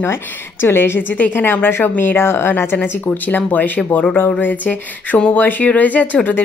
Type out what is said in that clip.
নয়, চলে এসেছি। তো এখানে আমরা সব মেয়েরা নাচানাচি করছিলাম, বয়সে বড়রাও রয়েছে, সমবয়সীও রয়েছে, আর ছোটদের।